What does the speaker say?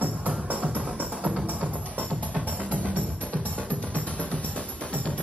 (no speech)